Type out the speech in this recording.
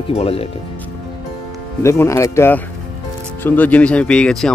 কি বলা যায় এটা। দেখুন আর একটা সুন্দর জিনিস আমি পেয়ে গেছি।